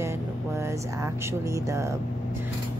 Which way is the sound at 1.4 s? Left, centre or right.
Centre.